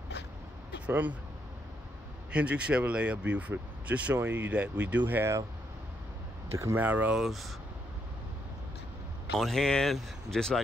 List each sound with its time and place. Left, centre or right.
0.7 s a sound: centre
2.3 s speech: centre
6.5 s speech: right
6.8 s speech: right
7.2 s speech: centre
9.4 s speech: centre